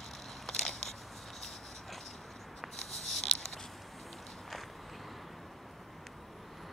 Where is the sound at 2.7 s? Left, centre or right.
Centre.